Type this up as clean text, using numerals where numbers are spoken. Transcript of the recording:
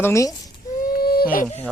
ตรงนี้